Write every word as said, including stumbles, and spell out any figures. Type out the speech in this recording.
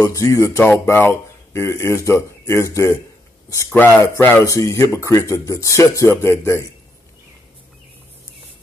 Jesus talked about is, is the is the scribe, Pharisee, hypocrite, the, the church of that day.